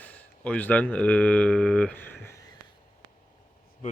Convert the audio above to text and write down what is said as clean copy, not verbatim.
O yüzden.